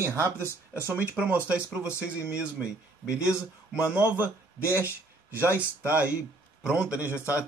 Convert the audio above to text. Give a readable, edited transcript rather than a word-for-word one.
Rápidas, é somente para mostrar isso para vocês aí mesmo aí, beleza? Uma nova Dash já está aí pronta, né? Já está.